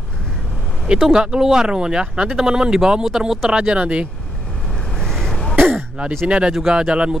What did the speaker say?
Itu nggak keluar teman ya. Nanti teman-teman dibawa muter-muter aja nanti. Nah, di sini ada juga jalan.